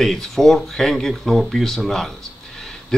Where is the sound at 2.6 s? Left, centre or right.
Centre.